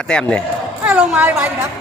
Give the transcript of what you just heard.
แต้มเนี่ย ให้ลงมาไวครับ